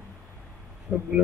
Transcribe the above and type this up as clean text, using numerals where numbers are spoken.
সবগুলো।